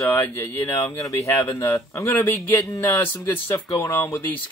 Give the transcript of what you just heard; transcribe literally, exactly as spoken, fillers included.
So, I, you know, I'm going to be having the, I'm going to be getting uh, some good stuff going on with these.